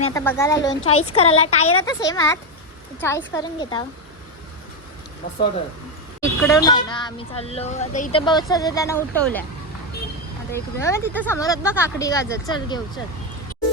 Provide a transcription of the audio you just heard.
मी आता बघायला आलो, चॉईस करायला. टायर आता सेम आहात, चॉईस करून घेता. मस्त वाटत. इकडं नाही ना, आम्ही चाललो आता इथं. बस त्यांना उठवल्या. आता इकडे तिथं समोरच बघ काकडी गाजर. चल घेऊ, चल.